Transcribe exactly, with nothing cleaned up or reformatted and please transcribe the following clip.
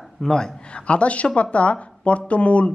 নয়। আদাস্য পাতা পর্তমূল।